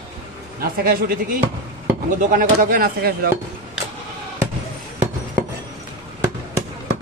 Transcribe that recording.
নাস্তা খাই ছুটি থেকে আমাকে দোকানে কথা কয়ে নাস্তা খাই দাও।